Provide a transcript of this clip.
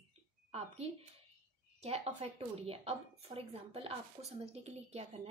आपकी क्या अफेक्ट हो रही है। अब फॉर एग्जांपल आपको समझने के लिए क्या करना।